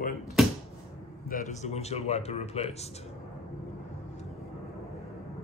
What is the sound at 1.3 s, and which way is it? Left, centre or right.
A man's voice, centre.